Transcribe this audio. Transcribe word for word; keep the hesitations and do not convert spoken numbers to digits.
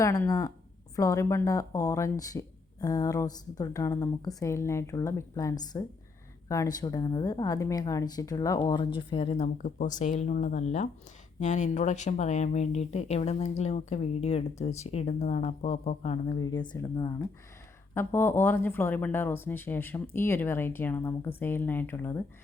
കാണുന്ന floribunda orange rose തൊട്ടാണ് നമുക്ക് സെയിലിനായിട്ടുള്ള ബിഗ് പ്ലാന്റ്സ് കാണിച്ചു തുടങ്ങുന്നത്. ആദ്യമേ കാണിച്ചിട്ടുള്ള ഓറഞ്ച് ഫെയറി നമുക്കിപ്പോൾ സെയിലിനുള്ളതല്ല. ഞാൻ ഇൻട്രൊഡക്ഷൻ പറയാൻ വേണ്ടിയിട്ട് എവിടെ നിന്നെങ്കിലുമൊക്കെ വീഡിയോ എടുത്ത് വെച്ച് ഇടുന്നതാണ്. അപ്പോൾ അപ്പോൾ കാണുന്ന വീഡിയോസ് ഇടുന്നതാണ്. അപ്പോൾ ഓറഞ്ച് ഫ്ലോറിബണ്ട റോസിന് ശേഷം ഈ ഒരു വെറൈറ്റിയാണ് നമുക്ക് സെയിലിനായിട്ടുള്ളത്.